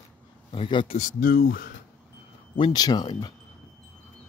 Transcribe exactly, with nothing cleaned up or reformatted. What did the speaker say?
I got this new wind chime.